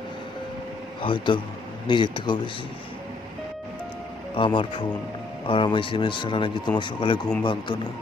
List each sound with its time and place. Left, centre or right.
1.0 s speech: centre
4.4 s speech: centre